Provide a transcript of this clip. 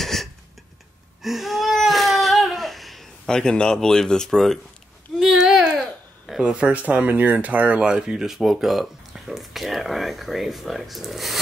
I cannot believe this, Brooke. For the first time in your entire life, you just woke up. Cat-like reflexes.